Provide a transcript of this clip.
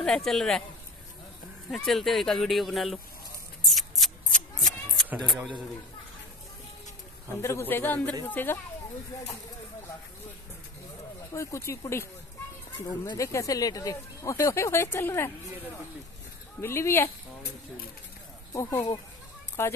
रहा है, चल रहा है, चलते हुए का वीडियो बना लूं। अंदर घुसेगा, अंदर घुसेगा। ओए कुची पुड़ी धूम में देख कैसे लेट रहे। ओए ओए ओए चल रहा है। बिल्ली भी है। ओहो।